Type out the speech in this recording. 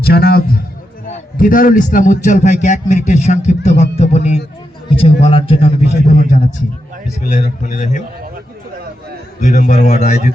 জনাব দিদারুল ইসলাম উজ্জ্বল ভাইকে 1 মিনিটের সংক্ষিপ্ত বক্তব্য নিয়ে কিছু বলার জন্য আমি বিশেষভাবে জানাচ্ছি। বিসমিল্লাহির রহমানির রহিম। 2 নম্বর ওয়ার্ড আয়োজিত।